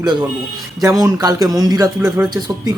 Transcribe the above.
তুলে ধরবো। যেমন কালকে মন্দিরা তুলে ধরেছে সত্যি।